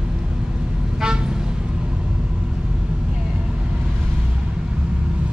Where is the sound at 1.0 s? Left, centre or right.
Centre.